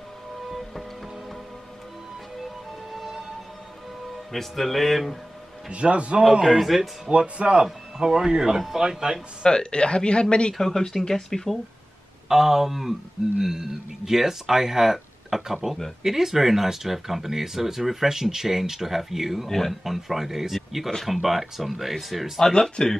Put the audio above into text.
Mr. Lim. Jason. How goes it? What's up? How are you? I'm fine, thanks. Have you had many co-hosting guests before? Yes, I had a couple. No. It is very nice to have company, so it's a refreshing change to have you on Fridays. You got to come back someday, seriously. I'd love to.